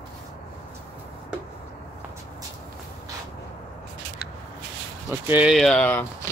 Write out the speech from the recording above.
Okay.